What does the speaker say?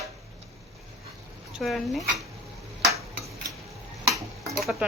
చూడండి, ఒక.